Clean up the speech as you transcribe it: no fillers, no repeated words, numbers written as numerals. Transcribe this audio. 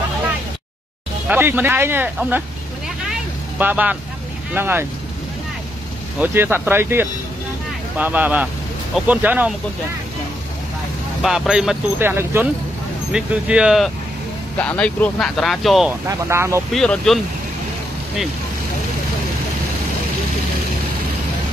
ហើយម្នាក់ឯងអ៊ំណា ម្នាក់ឯង បាទបាទហ្នឹងហើយអូជាសត្រីទៀតបាទបាទបាទអរគុណច្រើនអរគុណច្រើនបាទប្រិយមិត្តទូទស្សនិកជននេះគឺជាករណីគ្រោះថ្នាក់ចរាចរណ៍ដែលបណ្ដាលមកពីរថយន្តនេះ។